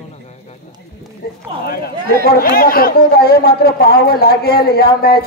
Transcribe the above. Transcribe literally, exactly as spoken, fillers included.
Record पुन्हा करतो का हे मात्र पाहावं लागेल या मॅच.